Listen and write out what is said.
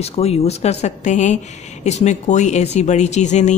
इसको यूज़ कर सकते हैं। इसमें कोई ऐसी बड़ी चीज़ें नहीं।